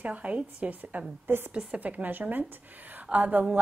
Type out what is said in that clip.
Heights of this specific measurement. The